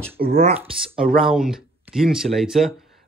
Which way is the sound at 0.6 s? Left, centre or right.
Centre.